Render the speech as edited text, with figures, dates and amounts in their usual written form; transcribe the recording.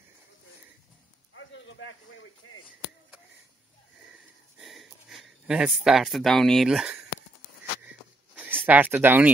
Let's start downhill. Start downhill.